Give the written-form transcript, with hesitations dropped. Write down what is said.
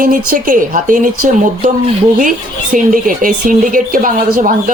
নিচ্ছে কে? হাতিয়ে নিচ্ছে মধ্যমভোগী সিন্ডিকেট। এই সিন্ডিকেটকে বাংলাদেশে ভাঙতে।